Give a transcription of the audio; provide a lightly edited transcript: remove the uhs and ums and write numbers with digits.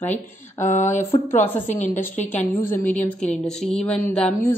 Right? A food processing industry can use a medium scale industry. Even the